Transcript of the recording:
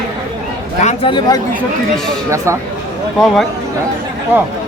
দাম চাইলে ভাই 230। বেচা? ক ভাই, ক।